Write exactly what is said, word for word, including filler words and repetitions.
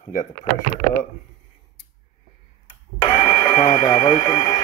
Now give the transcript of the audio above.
We got the pressure up. Prime valve open.